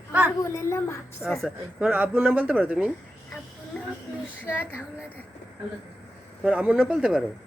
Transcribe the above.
আমার বোনের নাম হাফসা। আচ্ছা, তোমার আব্বুর নাম বলতে পারো তুমি? আব্বুর নাম নুসরাত হাওলাদার। তোমার আম্মুর নাম বলতে পারো?